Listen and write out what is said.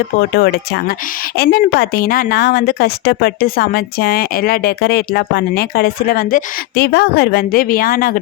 போட்டு உடைச்சாங்க. என்னென்னு பார்த்தீங்கன்னா, நான் வந்து கஷ்டப்பட்டு சமைச்சேன், எல்லாம் டெக்கரேட்லாம் பண்ணினேன். கடைசியில் வந்து திவாகர் வந்து வியானா.